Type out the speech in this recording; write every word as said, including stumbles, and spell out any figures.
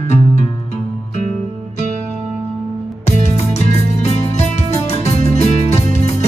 (no speech)